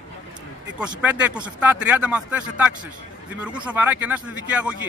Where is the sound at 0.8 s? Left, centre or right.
Centre.